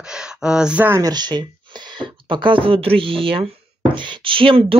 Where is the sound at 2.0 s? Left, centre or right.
Right.